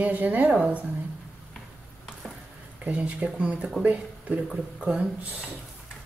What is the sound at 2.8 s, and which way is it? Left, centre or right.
A woman's voice, right.